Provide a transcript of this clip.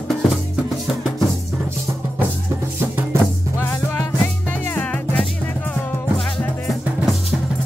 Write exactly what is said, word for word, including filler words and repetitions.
Walwa heina ya garinago walade.